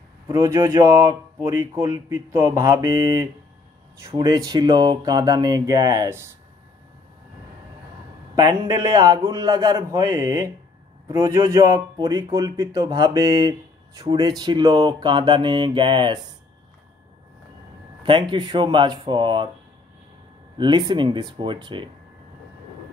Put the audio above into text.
প্রযোজক পরিকল্পিতভাবে ছুঁড়েছিল কাঁদানে গ্যাস। প্যান্ডেলে আগুন লাগার ভয়ে প্রযোজক পরিকল্পিতভাবে ছুঁড়েছিল কাঁদানে gas. Thank you so much for listening this poetry.